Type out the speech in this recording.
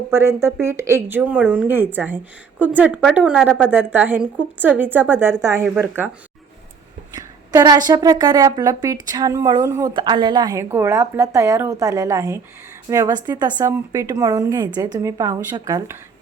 तोपर्यंत पीठ एकजीव मळून घ्यायचं आहे. खूप झटपट होणारा पदार्थ आहे आणि खूप चवीचा पदार्थ आहे बरं का. तर अशा प्रकारे आपलं पीठ छान मळून होत आलेलं आहे. गोळा आपला तयार होत आलेला आहे. व्यवस्थित असं पीठ मळून घ्यायचं आहे. तुम्ही पाहू शकाल.